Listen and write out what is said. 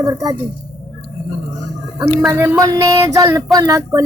আমার মনে জল্পনা।